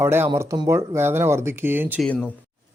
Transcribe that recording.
അവിടെ അമർത്തുമ്പോൾ വേദന വർദ്ധിക്കുകയും ചെയ്യുന്നു.